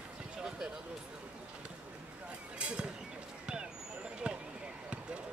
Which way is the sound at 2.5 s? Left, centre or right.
Right.